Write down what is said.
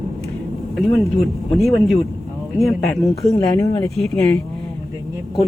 อันนี้วันหยุด วันนี้วันหยุด นี่มัน8 โมงครึ่งแล้วนี่มันวันอาทิตย์ไง อ๋อมันเดินเงียบ คน